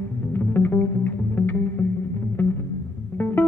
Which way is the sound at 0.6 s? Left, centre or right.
Left.